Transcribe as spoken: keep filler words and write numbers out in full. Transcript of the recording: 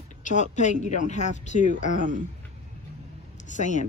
Chalk paint, you don't have to um, sand.